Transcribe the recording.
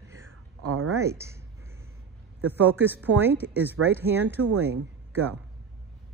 All right. The focus point is right hand to wing. Go.